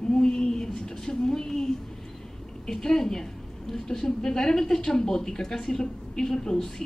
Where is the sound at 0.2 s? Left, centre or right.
Centre.